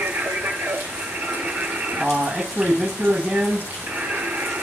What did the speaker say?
X-ray Victor again.